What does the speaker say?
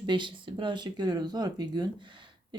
Beşlisi birazcık görüyoruz, zor bir gün.